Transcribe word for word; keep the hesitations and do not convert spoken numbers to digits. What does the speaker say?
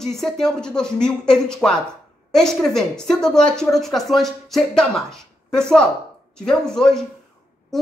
De setembro de dois mil e vinte e quatro. Escrevente, sempre dando ativa notificações, chega mais. Pessoal, tivemos hoje